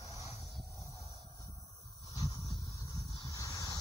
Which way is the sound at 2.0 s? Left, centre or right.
Left.